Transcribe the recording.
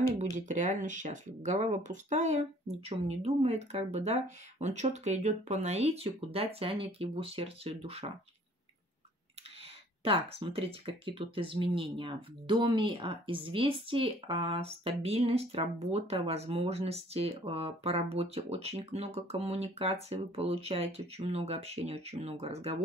Будет реально счастлив. Голова пустая, ничем не думает, как бы, да. Он четко идет по наитию, куда тянет его сердце и душа. Так, смотрите, какие тут изменения. В доме известий, стабильность, работа, возможности по работе. Очень много коммуникаций вы получаете, очень много общения, очень много разговоров.